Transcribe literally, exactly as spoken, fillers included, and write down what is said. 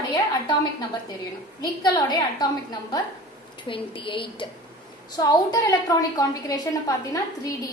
Atomic number தெரியணும். நிக்கலோடைய atomic number twenty eight. So outer electronic configuration பார்த்தீங்கன்னா three D.